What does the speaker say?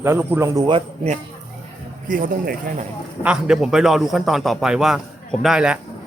แล้วคุณลองดูว่าเนี่ย พี่เขาต้องเหนื่อยแค่ไหนอ่ะเดี๋ยวผมไปรอดูขั้นตอนต่อไปว่าผมได้แล้ว